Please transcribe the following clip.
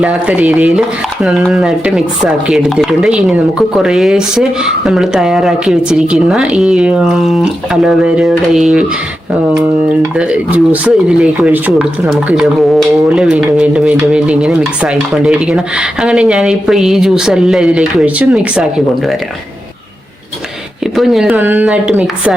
ഇല്ലാത്ത രീതിയിൽ നന്നായിട്ട് മിക്സാക്കി എടുത്തിട്ടുണ്ട്. ഇനി നമുക്ക് കുറേശ്ശെ നമ്മൾ തയ്യാറാക്കി വെച്ചിരിക്കുന്ന ഈ അലോവേരയുടെ ഈ ജ്യൂസ് ഇതിലേക്ക് ഒഴിച്ചു കൊടുത്ത് നമുക്ക് ഇതുപോലെ വീണ്ടും വീണ്ടും വീണ്ടും വീണ്ടും ഇങ്ങനെ മിക്സ് ആയിക്കൊണ്ടേയിരിക്കണം. അങ്ങനെ ഞാനിപ്പോൾ ഈ ജ്യൂസെല്ലാം ഇതിലേക്ക് ഒഴിച്ച് മിക്സാക്കി കൊണ്ടുവരാം. ഇപ്പോൾ ഞാൻ നന്നായിട്ട് മിക്സ്.